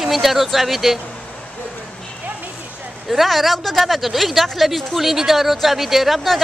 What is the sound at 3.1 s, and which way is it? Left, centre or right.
A woman's voice, centre.